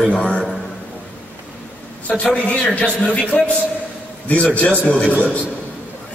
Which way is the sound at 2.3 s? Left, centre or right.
Left.